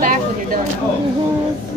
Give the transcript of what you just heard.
Back when you're done.